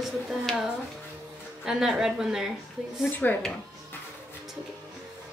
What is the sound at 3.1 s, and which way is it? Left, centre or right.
Speech, left.